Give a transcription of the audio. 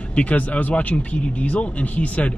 Because I was watching Petey Diesel and he said